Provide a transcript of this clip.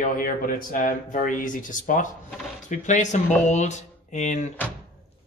Here, but it's very easy to spot. So we place a mold in.